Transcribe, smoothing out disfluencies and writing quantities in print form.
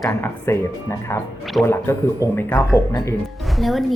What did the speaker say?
การอักเสบนะครับ ตัวหลักก็คือโอเมก้า 6 นั่นเอง แล้ววัน